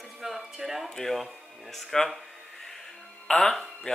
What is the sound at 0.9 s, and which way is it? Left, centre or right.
Speech, centre.